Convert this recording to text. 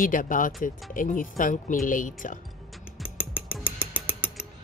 Read about it and you thank me later.